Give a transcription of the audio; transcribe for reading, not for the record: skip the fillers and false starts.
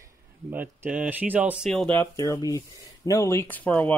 But she's all sealed up. There'll be no leaks for a while.